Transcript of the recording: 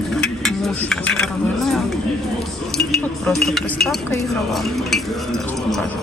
Мушля з перлиною. Тут просто приставка ігрова. Зараз покажу.